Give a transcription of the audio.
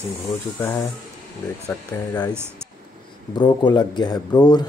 हो चुका है, देख सकते हैं गाइस। ब्रो को लग गया है ब्रोर।